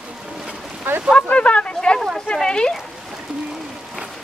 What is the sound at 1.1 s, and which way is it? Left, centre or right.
Speech, left.